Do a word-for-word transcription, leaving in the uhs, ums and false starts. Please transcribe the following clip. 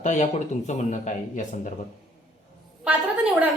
आता यापुढे तुमचं म्हणणं काय आहे या संदर्भात? पात्रता निवडावी.